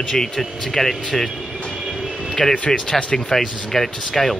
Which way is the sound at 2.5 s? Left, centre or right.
Left.